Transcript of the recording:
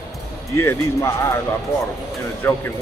Yeah, these my eyes. I bought them in a joking.